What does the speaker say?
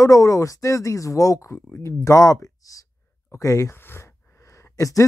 No, it's Disney's woke garbage. Okay? It's